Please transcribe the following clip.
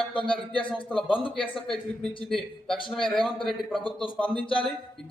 వ్యాప్తంగా విద్యా సంస్థల బంద్కు ఎస్ఎఫ్ఐ పిలుపునిచ్చింది. తక్షణమే రేవంత్ రెడ్డి ప్రభుత్వం స్పందించాలి.